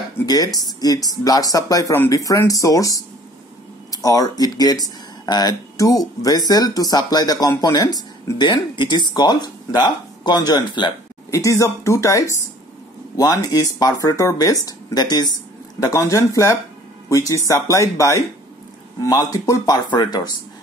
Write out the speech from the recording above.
Gets its blood supply from different source, or it gets two vessels to supply the components, then it is called the conjoint flap. It is of two types. One is perforator based, that is the conjoint flap which is supplied by multiple perforators.